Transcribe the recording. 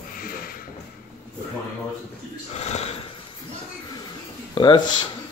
Well, that's